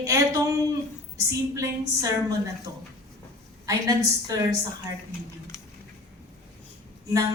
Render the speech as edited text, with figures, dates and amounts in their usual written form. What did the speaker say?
Etong simpleng sermon na to ay nag-stir sa heart ninyo ng